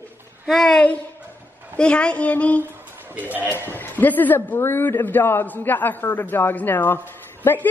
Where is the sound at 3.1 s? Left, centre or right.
Right.